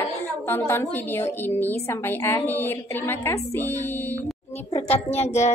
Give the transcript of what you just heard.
Tonton video ini sampai akhir. Terima kasih. Ini berkatnya guys.